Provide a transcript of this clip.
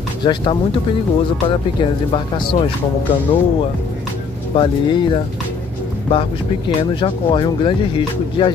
Já está muito perigoso para pequenas embarcações como canoa, baleeira. Barcos pequenos já correm um grande risco de